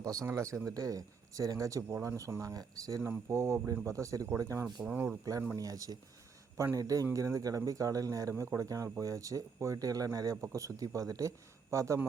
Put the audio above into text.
பசங்களாம் சேர்ந்துட்டு சரி எங்கேயாச்சும் போகலான்னு சொன்னாங்க. சரி நம்ம போவோம் அப்படின்னு பார்த்தா சரி கொடைக்கானல் போகலான்னு ஒரு பிளான் பண்ணியாச்சு. பண்ணிவிட்டு இங்கேருந்து கிளம்பி காலையில் நேரமே கொடைக்கானல் போயாச்சு. போயிட்டு எல்லாம் நிறையா பக்கம் சுற்றி பார்த்துட்டு பார்த்தா.